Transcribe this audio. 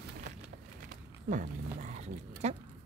まんまるちゃん。